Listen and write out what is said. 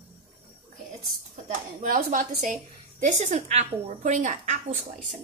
Okay, let's put that in. What I was about to say, this is an apple. We're putting an apple slice in.